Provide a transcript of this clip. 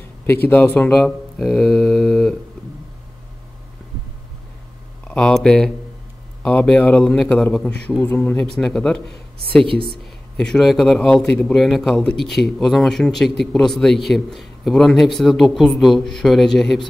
Peki daha sonra AB aralığı ne kadar? Bakın şu uzunluğun hepsi ne kadar? 8. Şuraya kadar 6 idi. Buraya ne kaldı? 2. O zaman şunu çektik. Burası da 2. Buranın hepsi de 9'du. Şöylece hepsi.